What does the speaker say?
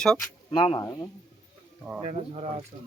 সব? না না। ও।